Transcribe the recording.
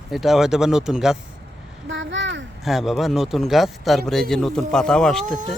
এটা হয়তো বা নতুন গাছ। বাবা। হ্যাঁ বাবা, নতুন গাছ। তারপরে এই যে নতুন পাতাও আসতেছে।